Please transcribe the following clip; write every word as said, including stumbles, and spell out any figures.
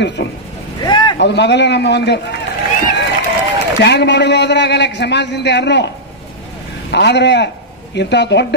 ಅದು ಮೊದಲೇ ನಮ್ಮ ಒಂದು ತ್ಯಾಗ ಮಾಡೋದಾದ್ರೆ ಆಗಲ್ಲ ಸಮಾಜದಿಂದ ಯಾರು. ಆದ್ರೆ ಇಂಥ ದೊಡ್ಡ.